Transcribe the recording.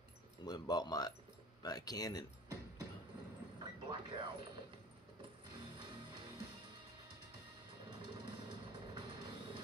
Went and bought my cannon. Blackout.